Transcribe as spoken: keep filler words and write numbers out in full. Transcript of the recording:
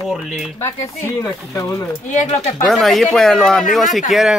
Va que sí. Sí, aquí está una. Y es lo que pasa. Bueno, ahí pues los amigos si quieren.